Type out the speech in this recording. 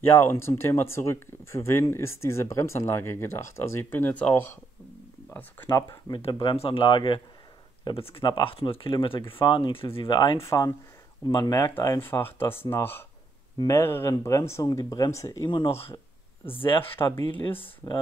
Ja, und zum Thema zurück, für wen ist diese Bremsanlage gedacht? Also ich bin jetzt auch knapp mit der Bremsanlage, ich habe jetzt knapp 800 Kilometer gefahren, inklusive Einfahren. Und man merkt einfach, dass nach mehreren Bremsungen die Bremse immer noch sehr stabil ist. Ja,